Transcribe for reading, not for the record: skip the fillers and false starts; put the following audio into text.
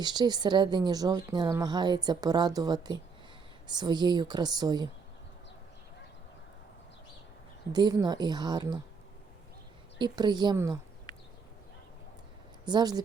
І ще й всередині жовтня намагається порадувати своєю красою. Дивно і гарно, і приємно. Завжди.